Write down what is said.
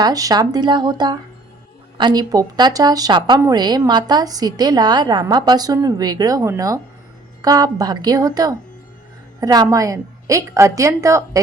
शाप दिला होता आणि पोपटाच्या शापामुळे माता सीतेला रामापासून वेगळं होणं का भाग्य होतं? रामायण एक अत्यंत.